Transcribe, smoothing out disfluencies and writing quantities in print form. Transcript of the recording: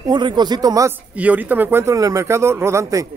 Un rinconcito más y ahorita me encuentro en el mercado rodante.